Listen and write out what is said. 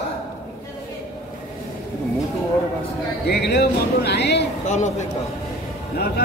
मोटो और देख लो, मोटो नहीं।